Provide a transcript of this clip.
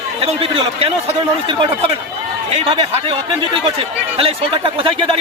এবং বিক্রি হলো। কেন সাধারণ মানুষ তিরপলটা পাবে না? এইভাবে হাটে ওপেন বিক্রি করছে, তাহলে এই সরকারটা কোথায় গিয়ে দাঁড়িয়ে?